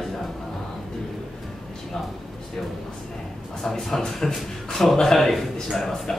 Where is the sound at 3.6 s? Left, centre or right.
Centre.